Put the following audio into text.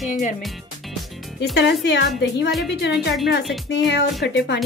हैं घर में। इस तरह से आप दही वाले भी चना चाट बना सकते हैं और खट्टे पानी।